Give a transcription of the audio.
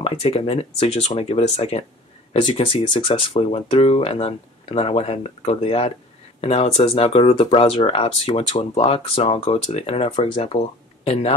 It might take a minute, so you just want to give it a second. As you can see, it successfully went through, and then I went ahead and go to the ad. And now it says, now go to the browser or apps you want to unblock. So now I'll go to the internet, for example. And now